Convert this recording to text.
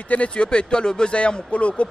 Te neti yo mpe Étoile obi oza ya mokolo.